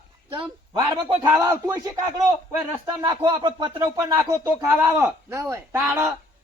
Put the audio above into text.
ચમ? વારમાં કોઈ ખાવા આવતું હોય છે કાગડો? કોઈ રસ્તા નાખો, આપણે પત્ર ઉપર નાખો તો ખાવા આવે. ના હોય. તાણ.